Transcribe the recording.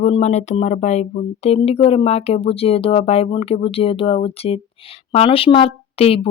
বোন মানে তোমার ভাই বোন। তেমনি করে মাকে বুঝিয়ে দেওয়া, ভাই বোনকে বুঝিয়ে দেওয়া উচিত। মানুষ মারতেই।